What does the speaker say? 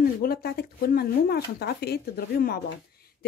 البوله بتاعتك تكون ملمومه عشان تعرفي إيه تضربيهم مع بعض.